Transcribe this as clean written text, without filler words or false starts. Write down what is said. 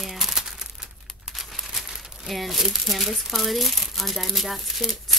And a canvas quality on Diamond Dotz kits.